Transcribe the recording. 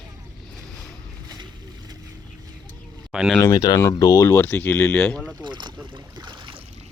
Finally मित्रांनो, डोलवरती केलेली आहे.